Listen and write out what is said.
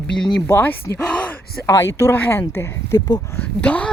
Дебільні басні. А, і турагенти. Типу, да,